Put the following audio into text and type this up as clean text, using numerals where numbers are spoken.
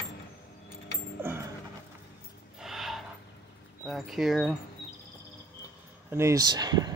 Back here. And these